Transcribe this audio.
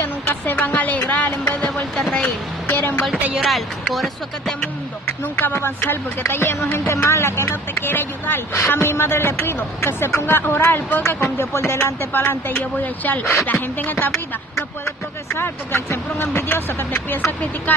Nunca se van a alegrar, en vez de verte reír, quieren verte llorar. Por eso es que este mundo nunca va a avanzar, porque está lleno de gente mala que no te quiere ayudar. A mi madre le pido que se ponga a orar, porque con Dios por delante, para adelante yo voy a echar. La gente en esta vida no puede progresar, porque hay siempre un envidioso que te empieza a criticar.